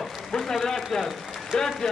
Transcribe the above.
Muchas gracias. Gracias.